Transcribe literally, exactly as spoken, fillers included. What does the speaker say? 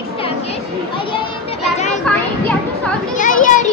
Target. We have to find, we have to solve the Yeah, yeah.